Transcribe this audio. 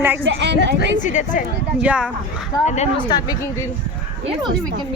Next. The end, I think. See that side. Yeah. And then we start making reel. Here only we can.